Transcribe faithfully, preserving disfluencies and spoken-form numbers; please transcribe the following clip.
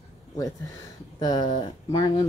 with the Marlin.